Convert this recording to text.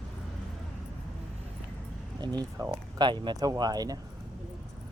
อันนี้เขาเอาไก่มาถวายนะ